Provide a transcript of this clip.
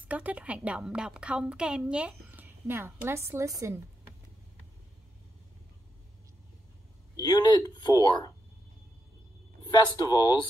Có thích hoạt động đọc không các em nhé. Now, let's listen. Unit 4. Festivals.